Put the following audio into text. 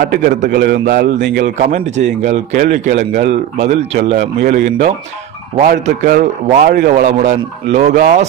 மாற்று கருத்துக்கள் இருந்தால் நீங்கள் கமெண்ட் செய்யுங்கள், கேள்வி கேளுங்கள், பதில் சொல்ல முயலுகின்றோம். வாழ்த்துக்கள். வாழ்க வளமுடன். லோகா.